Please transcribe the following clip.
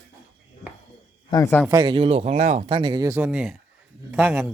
ทางช่างไฟก็อยู่โลกของเรา ทางนี้ก็อยู่ส่วนนี้ ทางอัน